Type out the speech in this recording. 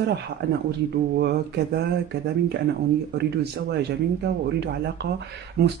صراحة أنا أريد كذا كذا منك، أنا أريد الزواج منك وأريد علاقة.